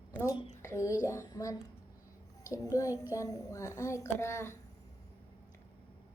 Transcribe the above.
นกหรืออย่างมัน กินด้วยกันหว่าอ้ายกรา.